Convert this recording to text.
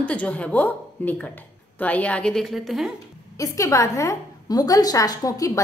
जो है वो निकट है। तो आइए आगे देख लेते हैं। इसके बाद है मुगल शासकों की।